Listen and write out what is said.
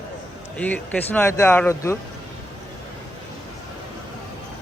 ఈ కెసినో అయితే ఆడొద్దు.